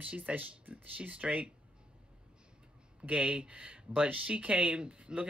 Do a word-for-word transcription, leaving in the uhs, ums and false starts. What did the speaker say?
She said she, she's straight, gay, but she came looking.